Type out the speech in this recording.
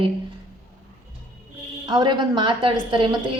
ಅವರೇ ಬಂದು ಮಾತಾಡಿಸ್ತಾರೆ. ಮತ್ತು.